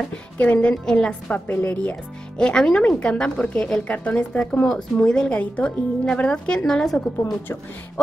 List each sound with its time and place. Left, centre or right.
0.4 s speech: centre
1.5 s speech: left
2.3 s speech: centre